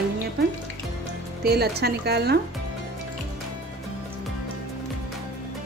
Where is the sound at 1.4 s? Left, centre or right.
Right.